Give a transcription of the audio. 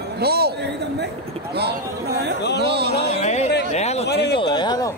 No. No. No, no. Déjalo, chico, déjalo.